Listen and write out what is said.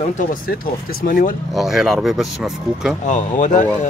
لو انت بصيت هو فتيس manual. هي العربية بس مفكوكه. هو ده.